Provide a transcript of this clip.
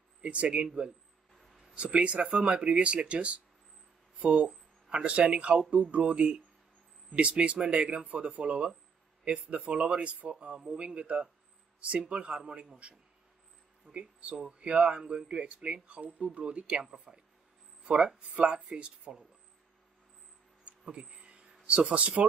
it's again dwell. So please refer my previous lectures for understanding how to draw the displacement diagram for the follower if the follower is moving with a simple harmonic motion. Okay, so here I am going to explain how to draw the cam profile for a flat faced follower. Okay, so first of all,